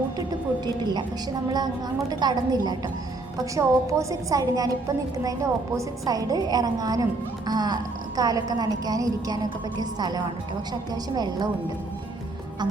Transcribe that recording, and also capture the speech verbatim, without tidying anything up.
പൂട്ടിട്ട് പൂട്ടിയിട്ടില്ല, പക്ഷെ നമ്മൾ അങ്ങോട്ട് കടന്നില്ല കേട്ടോ. പക്ഷെ ഓപ്പോസിറ്റ് സൈഡ്, ഞാനിപ്പോൾ നിൽക്കുന്നതിന്റെ ഓപ്പോസിറ്റ് സൈഡ് ഇറങ്ങാനും കാലൊക്കെ നനയ്ക്കാനും ഇരിക്കാനൊക്കെ പറ്റിയ സ്ഥലമാണ് കേട്ടോ. പക്ഷെ അത്യാവശ്യം വെള്ളമുണ്ട്.